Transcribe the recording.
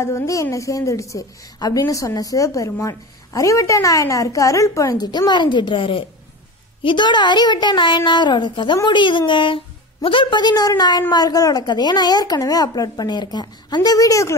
அது வந்து என்ன சேர்ந்துடுச்சு அப்படின்னு சொன்ன சிவபெருமான் அரிவாட்டாய நாயனாருக்கு அருள் பொழிஞ்சிட்டு மறைஞ்சிடுறாரு. இதோட அரிவாட்டாய நாயனாரோட கதை முடியுதுங்க. முதல் 11 நாயன்மார்களோட கதையை நான் ஏற்கனவே அப்லோட் பண்ணியிருக்கேன். அந்த வீடியோக்குள்ள.